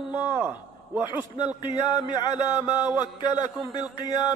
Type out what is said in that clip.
الله وحسن القيام على ما وكلكم بالقيام.